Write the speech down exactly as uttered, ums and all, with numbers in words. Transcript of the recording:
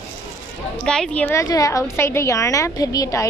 Guys, ये वाला जो है outside the yarn है, फिर भी ये टाइट।